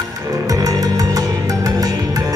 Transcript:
(no speech)